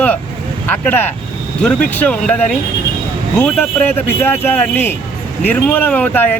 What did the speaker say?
అక్కడ దుర్భిక్షం ఉండదని, భూత ప్రేత పిశాచాలన్నీ నిర్మూలమవుతాయని.